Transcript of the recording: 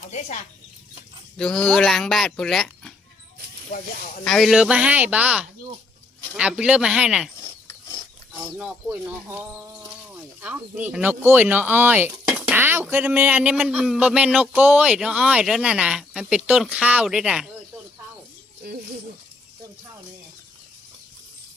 เอาเด้ซะ ดูฮือล้างบาดพุ่นแล้ว ว่าจะเอาอัน เอาไปเลือมาให้บ่ เอาไปเลือมาให้น่ะ เอาหน่อกล้วยหน่ออ้อย เอานี่ หน่อกล้วยหน่ออ้อย อ้าว คือทำไมอันนี้มันบ่แม่นหน่อกล้วยหน่ออ้อยแล้วน่ะนะ มันเป็นต้นข้าวด้วยน่ะ เออ ต้นข้าว ต้นข้าวนี่